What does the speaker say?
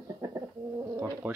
Qo'sh.